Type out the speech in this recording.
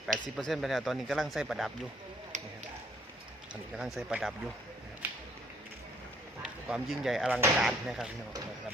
80%ไปแล้วตอนนี้กำลังใส่ประดับอยู่ นะครับ ตอนนี้กำลังใส่ประดับอยู่นะครับ ความยิ่งใหญ่อลังการนะครับพี่น้องนะครับ